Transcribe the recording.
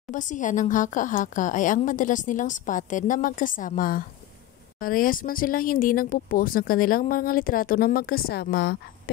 Basihan ng haka-haka ay ang madalas nilang spotted na magkasama. Parehas man silang hindi nagpo-post ng kanilang mga litrato na magkasama.